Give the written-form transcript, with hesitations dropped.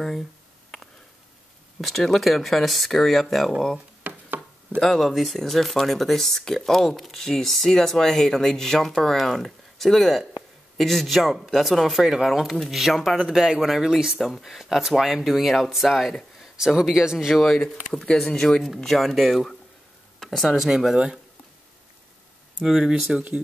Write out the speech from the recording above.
Look at him trying to scurry up that wall. I love these things. They're funny, but they scare. Oh, jeez. See, that's why I hate them. They jump around. See, look at that. They just jump. That's what I'm afraid of. I don't want them to jump out of the bag when I release them. That's why I'm doing it outside. So, I hope you guys enjoyed. Hope you guys enjoyed John Doe. That's not his name, by the way. Look at him, he's so cute.